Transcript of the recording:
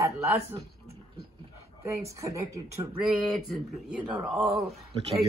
Got lots of things connected to reds and, you know, all. What you